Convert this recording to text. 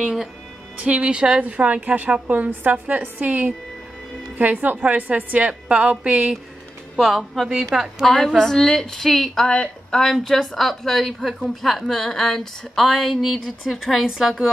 TV shows to try and catch up on stuff. Let's see. Okay, it's not processed yet, but I'll be back whenever. I was literally, I'm just uploading Pokemon Platinum and I needed to train Sluggo.